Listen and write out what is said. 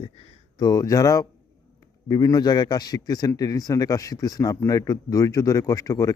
তো যারা বিভিন্ন জায়গায় কাজ শিখতেছেন, ট্রেনিং সেন্টারে কাজ শিখতেছেন, আপনারা একটু ধৈর্য ধরে কষ্ট করে।